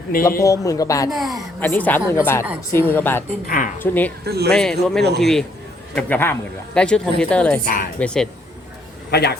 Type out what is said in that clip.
นี้ ลำโพง10,000กว่าบาท อันนี้30,000กว่าบาท40,000กว่าบาท ชุดนี้ไม่รวมทีวี เกือบ50,000ละ ได้ชุด home theater เลย ใช่ เบ็ดเสร็จ ถ้าอยาก